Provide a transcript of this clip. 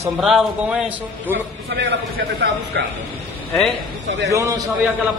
Asombrado con eso. ¿Tú sabías que la policía te estaba buscando? ¿Eh? Yo no sabía que la